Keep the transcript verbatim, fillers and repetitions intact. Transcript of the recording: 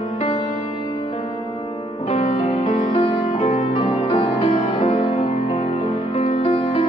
(no speech)